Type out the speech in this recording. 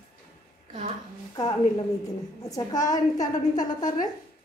Ka. Ka nilami tana. Acha, ka nenta ando nenta latar re?